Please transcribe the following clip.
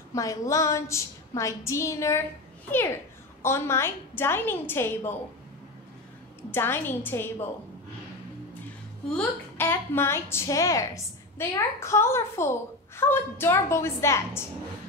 My lunch, my dinner, here on my dining table. Dining table. Look at my chairs. They are colorful. How adorable is that?